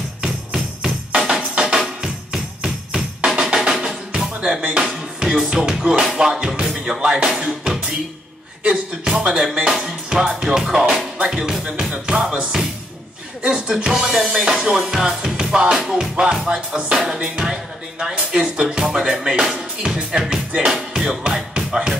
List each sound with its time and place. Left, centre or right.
0.2 s music: centre
2.6 s jingle bell: centre
3.3 s drum: centre
4.3 s music: centre